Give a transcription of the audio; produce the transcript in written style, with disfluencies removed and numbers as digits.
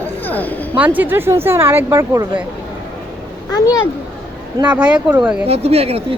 মানচিত্র শুনছে, এখন আরেকবার করবে। আমি আগে। না, ভাইয়া করুক আগে। না, তুমি আগে না, তুমি।